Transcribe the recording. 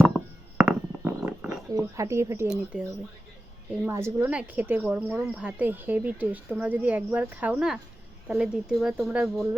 এই ফাটিয়ে ফাটিয়ে নিতে হবে। এই মাছগুলো না খেতে গরম গরম ভাতে হেভি টেস্ট। তোমরা যদি একবার খাও না, তাহলে দ্বিতীয়বার তোমরা বলবে।